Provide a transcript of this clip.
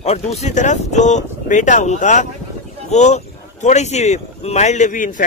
और दूसरी तरफ जो बेटा उनका वो थोड़ी सी माइल्ड भी।